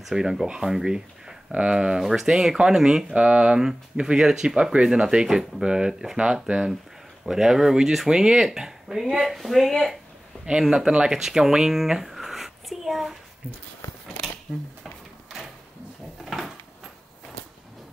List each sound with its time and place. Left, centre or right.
0.0 s speech: centre
3.2 s speech: right
7.2 s speech: centre
10.3 s a sound: centre
10.9 s speech: centre
16.3 s a sound: centre